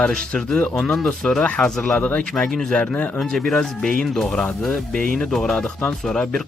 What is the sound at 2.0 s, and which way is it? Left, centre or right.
Speech, left.